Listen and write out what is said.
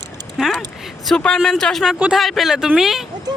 হ্যাঁ, সুপারম্যান চশমা কোথায় পেলে তুমি?